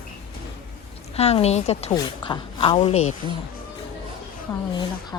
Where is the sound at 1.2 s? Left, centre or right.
Left.